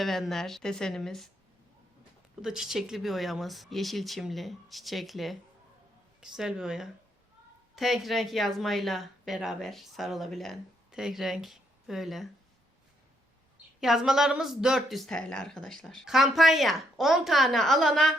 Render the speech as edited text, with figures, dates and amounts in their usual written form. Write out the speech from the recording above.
Sevenler desenimiz. Bu da çiçekli bir oyamız. Yeşil çimli, çiçekli. Güzel bir oya. Tek renk yazmayla beraber sarılabilen. Tek renk böyle. Yazmalarımız 400 TL arkadaşlar. Kampanya 10 tane alana.